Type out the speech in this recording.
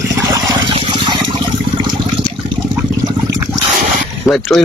Wait,